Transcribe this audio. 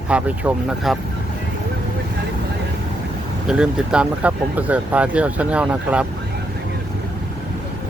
พาไปชมนะครับ อย่าลืมติดตามนะครับ ผมประเสริฐพาเที่ยว Channel นะครับ